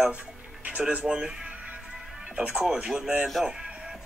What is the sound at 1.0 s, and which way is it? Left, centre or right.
Speech, centre.